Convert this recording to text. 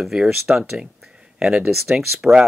Severe stunting, and a distinct